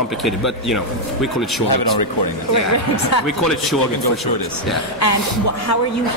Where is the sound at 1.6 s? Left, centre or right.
Left.